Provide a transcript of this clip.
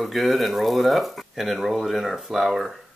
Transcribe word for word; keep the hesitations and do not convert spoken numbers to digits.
Good, and roll it up and then roll it in our flour.